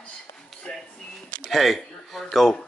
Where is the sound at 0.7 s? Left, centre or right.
Centre.